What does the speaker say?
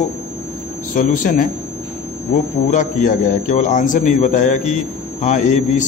Solution है वो पूरा किया गया है, केवल आंसर नहीं बताया कि हाँ A B।